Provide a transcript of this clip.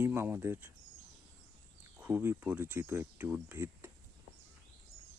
নিম আমাদের খুবই পরিচিত একটি উদ্ভিদ।